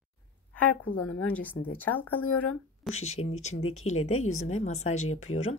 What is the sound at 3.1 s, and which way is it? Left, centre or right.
Speech, left.